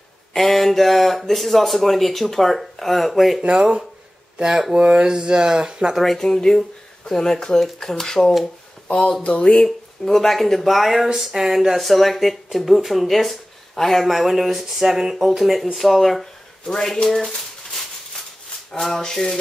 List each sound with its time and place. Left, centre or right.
0.3 s speech: centre
3.4 s speech: right
6.0 s a sound: centre
8.8 s speech: left
9.7 s speech: centre
14.0 s speech: centre
16.6 s speech: centre
18.7 s a sound: centre